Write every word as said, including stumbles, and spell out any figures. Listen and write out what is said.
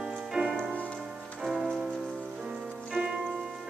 (no speech)